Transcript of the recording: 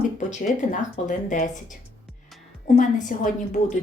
Відпочити на хвилин 10. У мене сьогодні будуть